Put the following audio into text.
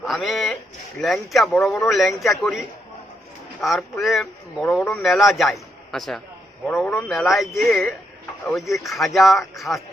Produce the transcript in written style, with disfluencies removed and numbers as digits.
আমি ল্যাংচা, বড় বড় ল্যাংচা করি, তারপরে বড় বড় মেলা যাই। আচ্ছা। বড় বড় মেলায় গিয়ে ওই যে খাজা।